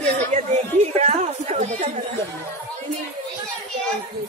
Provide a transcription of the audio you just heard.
भैया देखिएगा।